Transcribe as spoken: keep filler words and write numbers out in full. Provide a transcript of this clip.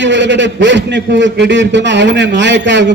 ಒಳಗಡೆ ಘೋಷಣೆ ಕೂಗಕ್ಕೆ ರೆಡಿ ಇರ್ತಾನೋ ಅವನೇ ನಾಯಕ.